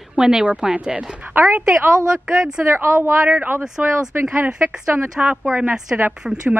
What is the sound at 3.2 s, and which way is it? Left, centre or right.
Speech, right.